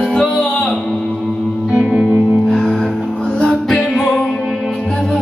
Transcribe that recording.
Thought I looked a bit more clever.